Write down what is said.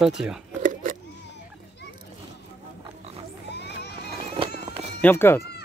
Tá aqui, ó. Vem cá.